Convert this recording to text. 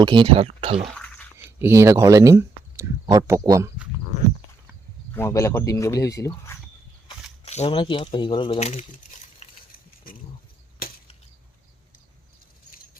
কলখিনি ঠেলাত উঠালোঁ। এইখিনি এতিয়া ঘৰলৈ নিম, ঘৰত পকোৱাম। মই বেলেগত দিমগৈ বুলি ভাবিছিলোঁ, মানে কি আৰু পেহী ঘৰলৈ লৈ যাম বুলি ভাবিছিলোঁ।